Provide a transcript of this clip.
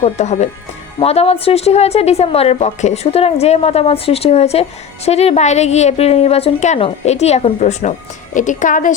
করতে হবে। মতামত সৃষ্টি হয়েছে ডিসেম্বরের পক্ষে, সুতরাং যে মতামত সৃষ্টি হয়েছে সেটির বাইরে গিয়ে এপ্রিলে নির্বাচন কেন, এটি এখন প্রশ্ন। এটি কাদের